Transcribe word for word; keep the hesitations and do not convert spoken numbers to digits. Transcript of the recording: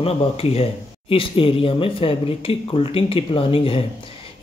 बाकी है। इस एरिया में फैब्रिक की क्विल्टिंग की प्लानिंग है।